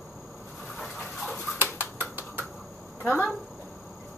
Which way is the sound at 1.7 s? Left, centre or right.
Right.